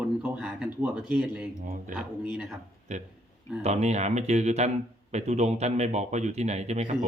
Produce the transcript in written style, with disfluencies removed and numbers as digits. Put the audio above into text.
คนเขาหากันทั่วประเทศเลย อ๋อแต่ พระองค์นี้นะครับ แต่ตอนนี้หาไม่เจอคือท่านไปธุดงค์ท่านไม่บอกว่าอยู่ที่ไหนใช่ไหมครับผม